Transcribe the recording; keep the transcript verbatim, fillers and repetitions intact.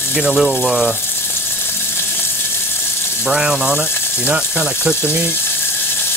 Get a little uh, brown on it. You're not trying to cook the meat.